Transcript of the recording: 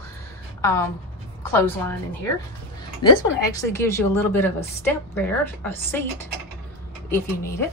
clothesline in here. This one actually gives you a little bit of a step there, a seat, if you need it.